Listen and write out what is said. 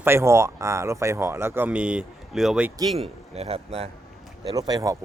ไฟเหาะรถไฟเหาะแล้วก็มีเรือไวกิ้งนะครับนะแต่รถไฟเหาะ